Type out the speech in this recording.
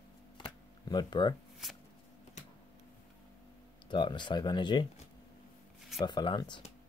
Mudbray, Darkness type Energy, Bouffalant.